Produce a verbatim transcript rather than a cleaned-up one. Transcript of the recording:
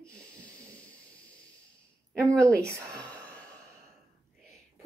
And release.